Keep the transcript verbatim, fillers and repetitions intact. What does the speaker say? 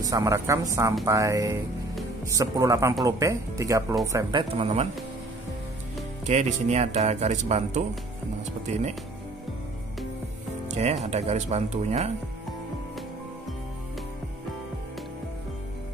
Bisa merekam sampai sepuluh delapan puluh p tiga puluh frame rate teman-teman. Oke, di sini ada garis bantu, nah, seperti ini. Oke, ada garis bantunya.